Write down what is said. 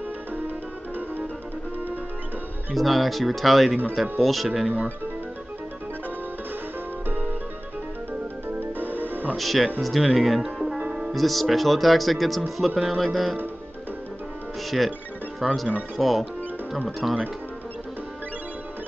He's not actually retaliating with that bullshit anymore. Oh shit, he's doing it again. Is it special attacks that gets him flipping out like that? Shit. Frog's gonna fall. Throw him a tonic.